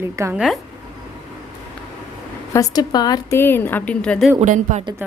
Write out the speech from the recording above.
சொல்லியிருக்காங்க. ஃபஸ்ட்டு பார்த்தேன் அப்படின்றது உடன்பாட்டு.